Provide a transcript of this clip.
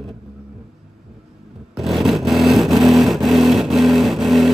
(no speech)